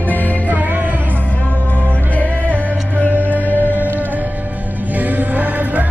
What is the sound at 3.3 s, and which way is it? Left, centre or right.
Music, left.